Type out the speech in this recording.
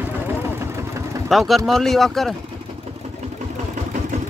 Tau cất mau li óc cất.